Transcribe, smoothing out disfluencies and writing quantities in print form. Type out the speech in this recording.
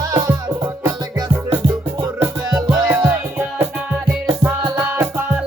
সকাল গেছে দুপুর বেলা। মাইয়া নারীর সালা।